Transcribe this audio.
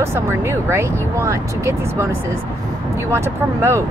Somewhere new, right? You want to get these bonuses. You want to promote.